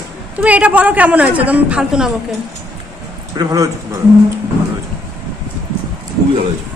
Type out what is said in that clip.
তুমি এটা বলো কেমন হয়েছে, তুমি ফালতু না বকে। এটা ভালো হয়েছে, ভালো ভালো হয়েছে, খুবই ভালো হয়েছে।